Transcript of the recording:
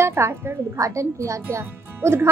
काटकर उद्घाटन किया गया।